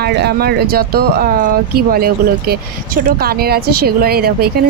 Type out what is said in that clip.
আর আমার যত কি বলে ওগুলোকে, ছোট কানের আছে সেগুলো। এই দেখো এখানে।